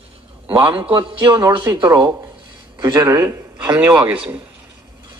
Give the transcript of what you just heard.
마음껏 뛰어놀 수 있도록 규제를 합리화하겠습니다.